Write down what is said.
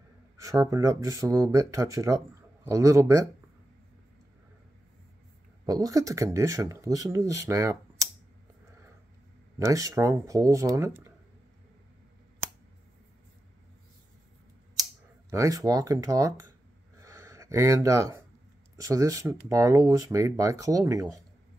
Sharpened up just a little bit, touch it up a little bit. But look at the condition. Listen to the snap. Nice strong pulls on it. Nice walk and talk. And so this Barlow was made by Colonial.